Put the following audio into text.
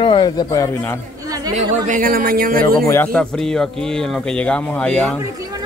Pero se puede arruinar. Mejor vengan la mañana. Pero como ya está frío aquí, en lo que llegamos allá.